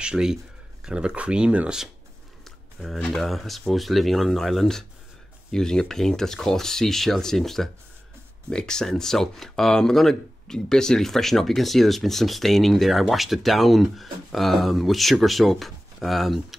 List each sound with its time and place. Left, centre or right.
0.0 s speech: centre
2.4 s a sound: centre
3.1 s speech: centre